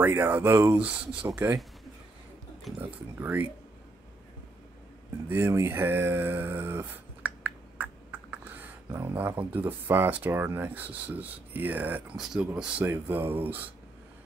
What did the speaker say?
Great out of those. It's okay. Nothing great. And then we have, no, I'm not going to do the 5-star Nexuses yet. I'm still going to save those.